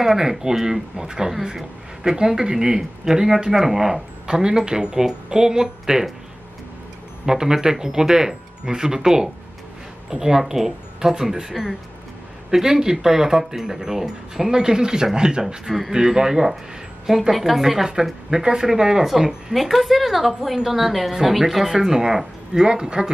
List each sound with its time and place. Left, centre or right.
0.0 s speech: centre
7.2 s speech: centre
15.4 s speech: centre